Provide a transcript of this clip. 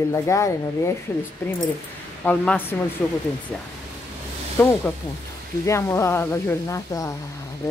Della gara e non riesce ad esprimere al massimo il suo potenziale. Comunque appunto, chiudiamo la giornata.